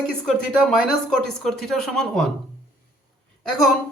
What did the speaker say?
Square theta minus cot square theta সমান 1। এখন।